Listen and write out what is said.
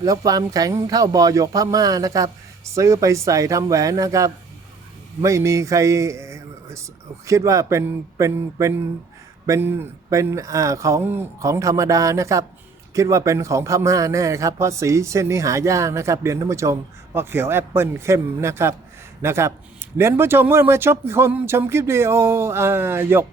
แล้วความแข็งเท่าบ่อหยกพม่านะครับ ซื้อไปใส่ทำแหวนนะครับ ไม่มีใคร คิดว่าเป็น ของธรรมดานะครับ คิดว่าเป็นของพม่าแน่ครับ เพราะสีเส้นนี้หายากนะครับเรียนท่านผู้ชมเพราะเขียวแอปเปิลเข้มนะครับ เรียนผู้ชมเมื่อมาชมคลิปวิดีโอ หยก